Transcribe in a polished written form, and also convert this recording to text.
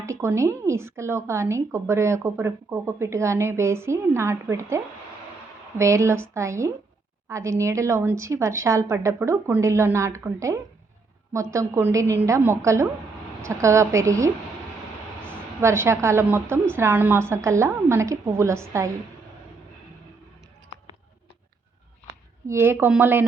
నాటుకొని ఇసుకలో కానీ కొబ్బరి కోకోపీట్ కానీ వేసి నాటు పెడితే వేర్లు వస్తాయి. అది నీడలో ఉంచి వర్షాలు పడ్డప్పుడు కుండీల్లో నాటుకుంటే మొత్తం కుండీ నిండా మొక్కలు చక్కగా పెరిగి వర్షాకాలం మొత్తం శ్రావణ మాసం కల్లా మనకి పువ్వులు వస్తాయి. ఏ కొమ్మలైనా.